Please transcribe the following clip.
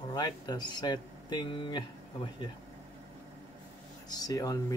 Alright, the setting over here. Let's see on.